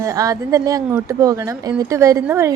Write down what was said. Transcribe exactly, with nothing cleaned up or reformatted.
ആദ്യം തന്നെ അങ്ങോട്ട് പോകണം. എന്നിട്ട് വരുന്ന വഴി.